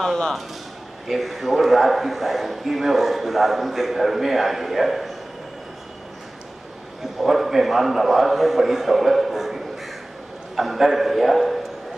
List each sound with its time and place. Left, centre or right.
0.0 s a man's voice: centre
7.2 s a man's voice: centre